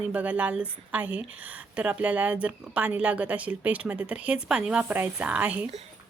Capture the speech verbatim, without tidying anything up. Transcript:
बघा लालच आहे. तर आपल्याला जर पाणी लागत असेल पेस्टमध्ये तर हेच पाणी वापरायचं आहे.